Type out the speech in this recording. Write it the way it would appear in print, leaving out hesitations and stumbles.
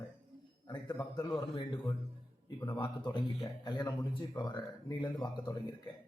அனைத்து பக்தர்களும் வரணும் வேண்டுகோள். இப்போ நான் வாக்கு தொடங்கிட்டேன். கல்யாணம் முடிஞ்சு இப்போ வர இன்னிலேருந்து வாக்கு தொடங்கியிருக்கேன்.